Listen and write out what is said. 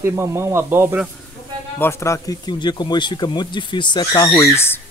Tem mamão, abóbora. Mostrar aqui que um dia como hoje fica muito difícil secar arroz.